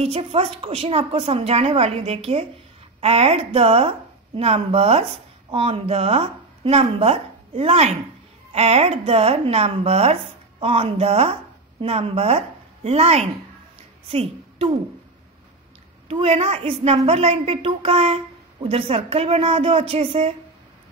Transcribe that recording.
नीचे first question आपको समझाने वाली हूँ। देखिए, add the numbers on the number line. Add the numbers on the number line. See 2 2 है ना, इस नंबर लाइन पे 2 कहाँ है, उधर सर्कल बना दो अच्छे से।